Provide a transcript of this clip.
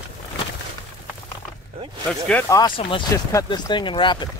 I think looks good. Awesome. Let's just cut this thing and wrap it.